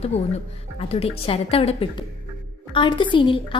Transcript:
പോകുന്നു. അതോടെ ശരത് അവിടെ പെട്ടു. അടുത്ത സീനിൽ.